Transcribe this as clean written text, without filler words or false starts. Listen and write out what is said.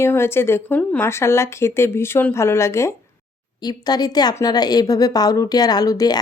হয়েছে দেখুন, মাশাআল্লাহ, খেতে ভীষণ ভালো লাগে। ইফতারিতে আপনারা এইভাবে পাউরুটি আর আলু দিয়ে।